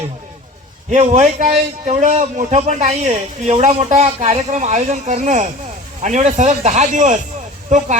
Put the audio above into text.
हे वय काय तेवढं मोठं पण नाहीये की एवढा मोठा कार्यक्रम आयोजन करणं आणि एवढे सलग 10 दिवस तो.